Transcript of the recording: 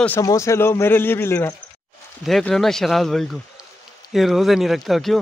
समोसे लो, मेरे लिए भी लेना। देख रहे हो ना शराज भाई को, ये रोज़े नहीं रखता क्यों?